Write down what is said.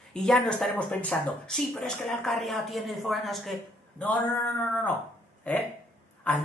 Y ya no estaremos pensando: "Sí, pero es que la Alcarria tiene zonas que". No, no, no, no, no, no. ¿Eh?